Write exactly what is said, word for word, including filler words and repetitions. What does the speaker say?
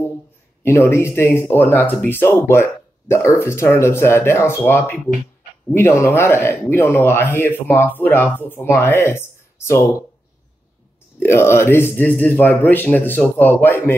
You know, these things ought not to be so, but the earth is turned upside down. So our people, we don't know how to act. We don't know our head from our foot, our foot from our ass. So uh, this, this, this vibration that the so-called white man